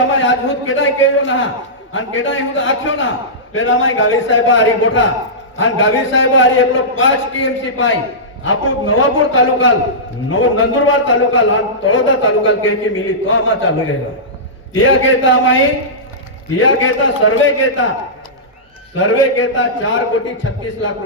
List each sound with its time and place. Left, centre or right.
0.1 s a man's voice: left
18.9 s a man's voice: left